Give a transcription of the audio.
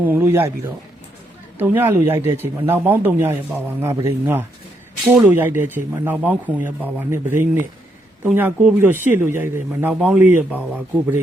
လို့ရိုက်ပြီးတော့3ညလို့ရိုက်တဲ့ချိန်မှာနောက်ပေါင်း3ညရဲ့ပါဝါ5ပရိ5 9လို့ရိုက်တဲ့ချိန်မှာနောက်ပေါင်းခွန်ရဲ့ပါဝါ2ပရိ2 3ည9ပြီးတော့8လို့ရိုက်တဲ့ချိန်မှာနောက်ပေါင်း4ရဲ့ပါဝါ9ပရိ။